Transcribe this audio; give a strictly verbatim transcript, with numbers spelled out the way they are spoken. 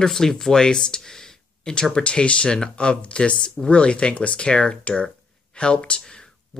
Wonderfully voiced interpretation of this really thankless character helped.